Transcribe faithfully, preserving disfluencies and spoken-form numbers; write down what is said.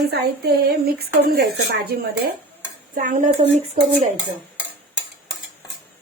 साहित्य हे मिक्स करून घ्यायचं भाजीमध्ये, चांगलं असं मिक्स करून घ्यायचं.